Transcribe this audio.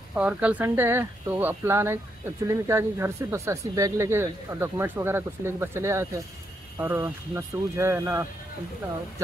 और कल संडे है तो अब प्लान है एक्चुअली में क्या है कि घर से बस ऐसी बैग लेके और डॉक्यूमेंट्स वगैरह कुछ लेके बस चले आए थे, और न शूज़ है ना।